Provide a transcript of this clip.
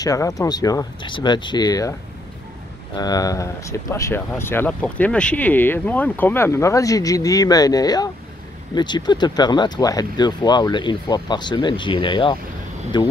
Cher, attention, تحسب هادشي c'est pas cher, c'est à la portée. ماشي المهم quand même ما غاديش تجي ديما هنايا، mais tu peux te permettre واحد deux fois ولا une fois par semaine تجي هنايا.